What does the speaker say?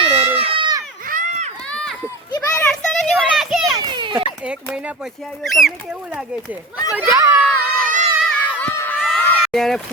એક મહિના પછી આવ્યો, તમને કેવું લાગે છે? ત્યારે.